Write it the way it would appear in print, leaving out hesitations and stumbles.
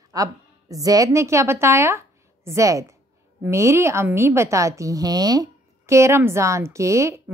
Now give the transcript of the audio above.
अब ज़ैद ने क्या बताया? ज़ैद, मेरी अम्मी बताती हैं कि रमज़ान के।